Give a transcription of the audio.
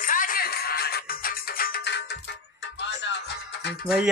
भैया।